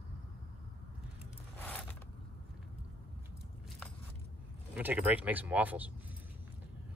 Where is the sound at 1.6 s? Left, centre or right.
Centre.